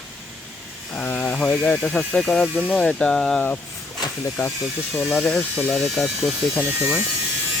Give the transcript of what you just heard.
হয়ে যায় এটা সাশ্রয় করার জন্য। এটা আসলে কাজ করছে সোলারে কাজ করছে এখানে সবাই।